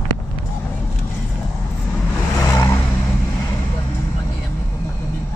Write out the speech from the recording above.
(no speech)